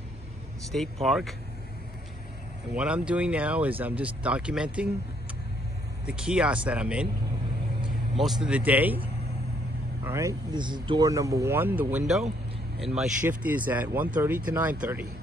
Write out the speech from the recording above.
State Park. And what I'm doing now is I'm just documenting the kiosk that I'm in most of the day. All right, this is door number 1, the window, and my shift is at 1:30 to 9:30.